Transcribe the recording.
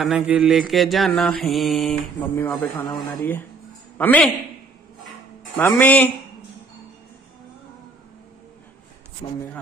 खाना के लेके जाना है। मम्मी वहाँ पे खाना बना रही है। Mummy mummy mummy.